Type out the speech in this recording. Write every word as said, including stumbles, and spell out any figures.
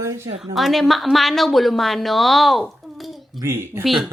અને મા- માનવ બોલો, માનવ. ભી. ભી.